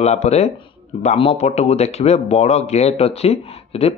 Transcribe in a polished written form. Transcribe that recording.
ଗଲା ପରେ ବାମ ପଟକୁ ଦେଖିବେ, ବଡ଼ ଗେଟ୍ ଅଛି ସେଠି।